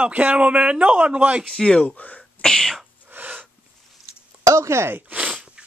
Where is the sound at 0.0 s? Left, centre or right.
Right.